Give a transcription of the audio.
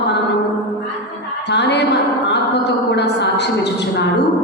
మనను తానే ఆత్మతో కూడా సాక్ష్యం ఇచ్చుచున్నాడు.